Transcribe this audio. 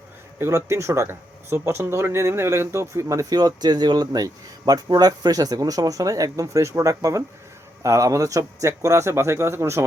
এগুলো 300 টাকা। সো পছন্দ হলে নিয়ে নেবেন। এগুলো কিন্তু মানে ফেরত চেঞ্জ এগুলো নাই, but product fresh আছে, কোনো সমস্যা নাই, একদম ফ্রেশ প্রোডাক্ট পাবেন। আর আমাদের সব চেক করা আছে, বাছাই করা আছে, কোনো সমস্যা।